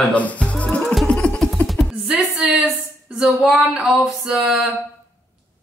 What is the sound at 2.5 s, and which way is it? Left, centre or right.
Speech, centre.